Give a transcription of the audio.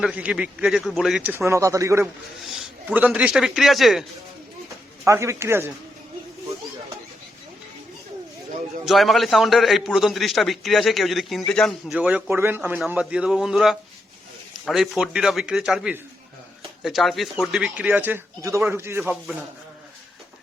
কি কি বিক্রি আছে একটু বলে দিচ্ছে, শুনে নাও তাড়াতাড়ি করে। পুরাতন 30টা বিক্রি আছে, আর কি বিক্রি আছে? জয় মা কালী সাউন্ডের এই পুরাতন 30টা বিক্রি আছে, কেউ যদি কিনতে চান যোগাযোগ করবেন, আমি নাম্বার দিয়ে দেবো বন্ধুরা। আর এই 4Dটা বিক্রি আছে 4 পিস, এই 4 পিস 4D বিক্রি আছে। জুতো পরে ঢুকছি কিছু ভাববে না।